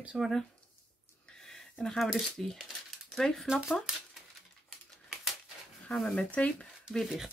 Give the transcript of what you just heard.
Worden. En dan gaan we dus die twee flappen gaan we met tape weer dicht.